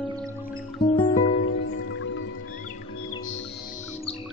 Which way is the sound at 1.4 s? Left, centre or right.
Left.